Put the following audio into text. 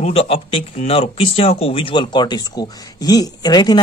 The optic nerve. किस जगह को? विजुअल कॉर्टेक्स को। ये रेटिना।